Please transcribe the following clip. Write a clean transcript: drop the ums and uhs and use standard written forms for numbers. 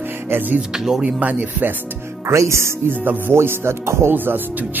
as His glory manifests. Grace is the voice that calls us to